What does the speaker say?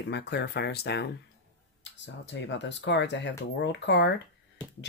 My clarifiers down. So I'll tell you about those cards. I have the World card,